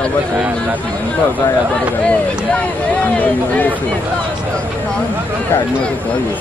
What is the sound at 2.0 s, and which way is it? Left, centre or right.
Speech, centre.